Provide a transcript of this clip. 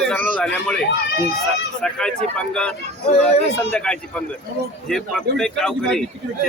सुधारणा झाल्यामुळे सकाळची पंगत आणि संध्याकाळची पंगत हे प्रत्येक गावकरी.